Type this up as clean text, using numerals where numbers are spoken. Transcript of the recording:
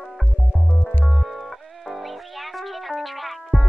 Lazy ass kid on the track.